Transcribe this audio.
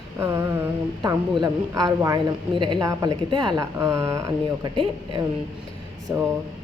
తాంబూలం ఆర్ వాయనం, మీరు ఎలా పలికితే అలా, అన్నీ ఒకటే. సో.